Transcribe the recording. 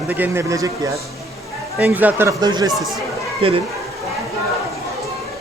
De gelinebilecek bir yer. En güzel tarafı da ücretsiz. Gelin.